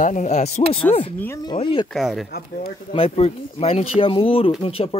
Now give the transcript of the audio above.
A sua? Minha. Olha, cara. A porta da Mas não tinha muro, não tinha portão.